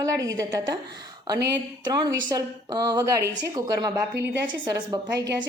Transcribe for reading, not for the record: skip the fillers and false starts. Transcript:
પલાળી દીધા હતા અને 3 વિસલ વગાડી છે, કુકરમાં બાફી લીધા છે, સરસ બફાઈ ગયા છે.